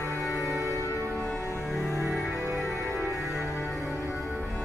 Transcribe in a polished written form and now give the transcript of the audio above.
(no speech)